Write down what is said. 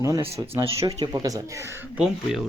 Ну, не суть. Значить, що хотів показати. Помпу я